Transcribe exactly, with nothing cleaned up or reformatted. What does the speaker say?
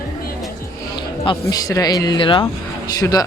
altmış lira, elli lira. Şurada.